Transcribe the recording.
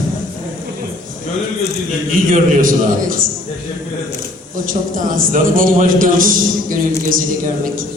Gönül gözüyle İyi görünüyorsun abi. Evet. O çok da aslında Lokman derin bir Başkanımız- görüş, gönül gözüyle görmek.